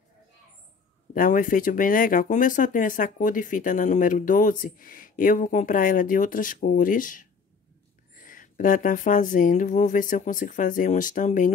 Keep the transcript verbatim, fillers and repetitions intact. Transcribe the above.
Dá um efeito bem legal. Como eu só tenho essa cor de fita na número doze, eu vou comprar ela de outras cores pra tá fazendo. Vou ver se eu consigo fazer umas também.